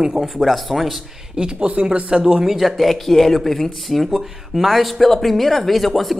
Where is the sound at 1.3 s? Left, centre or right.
Centre.